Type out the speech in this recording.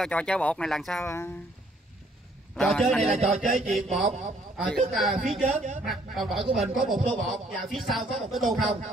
Trò chơi bột này là sao? Trò chơi này là trò chơi chuyền bột, tức là phía trước mặt đồng đội của mình có một tô bột và phía sau có một cái tô không.